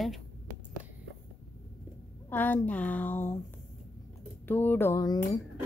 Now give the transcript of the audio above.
And now turón.